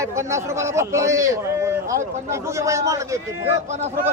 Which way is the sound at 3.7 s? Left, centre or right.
Right.